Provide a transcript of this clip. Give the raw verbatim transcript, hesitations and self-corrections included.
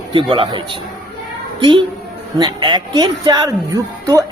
কে বলা হয়েছে কি না একের চার যুক্ত।